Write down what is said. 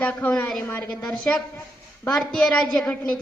दाखवणारे मार्गदर्शक, भारतीय राज्यघटनेचे.